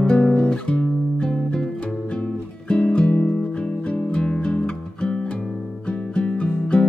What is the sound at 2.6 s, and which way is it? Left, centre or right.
Music, left.